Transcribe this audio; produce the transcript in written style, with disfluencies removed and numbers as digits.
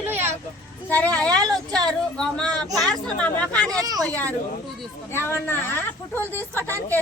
సరే అయాలు వచ్చారు, మా పార్సల్ మా మొఖాన్ని వేసిపోయారు. ఏమన్నా ఫోటోలు తీసుకోవటానికి.